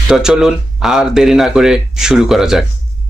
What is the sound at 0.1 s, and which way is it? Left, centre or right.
Speech, centre.